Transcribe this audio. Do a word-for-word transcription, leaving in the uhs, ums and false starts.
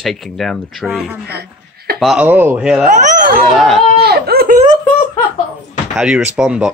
Taking down the tree. Bah humbug. But oh, hear that? Hear that? How do you respond, Box?